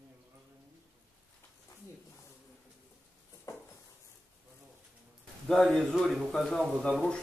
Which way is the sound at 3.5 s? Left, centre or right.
Left.